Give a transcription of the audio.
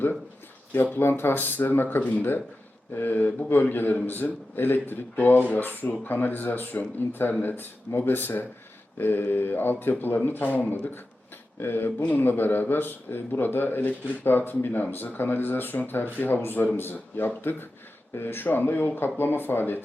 Yapılan tahsislerin akabinde bu bölgelerimizin elektrik, doğalgaz, su, kanalizasyon, internet, MOBESE altyapılarını tamamladık. Bununla beraber burada elektrik dağıtım binamızı, kanalizasyon terfi havuzlarımızı yaptık. Şu anda yol kaplama faaliyeti.